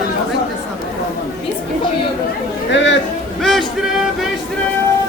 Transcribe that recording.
Biz mi koyuyoruz? Evet. 5 liraya, 5 liraya.